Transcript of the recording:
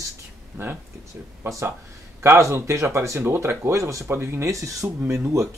né? Quer dizer, passar. Caso não esteja aparecendo outra coisa, você pode vir nesse submenu aqui.